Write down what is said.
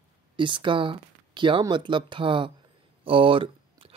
इसका क्या मतलब था और।